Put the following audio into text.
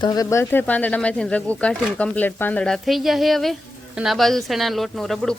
તો હવે બધે પાંદડામાંથી રગુ કાઢીને કમ્પ્લીટ પાંદડા થઈ ગયા છે હવે. અને આ બાજુ ચણા લોટનું રબડું.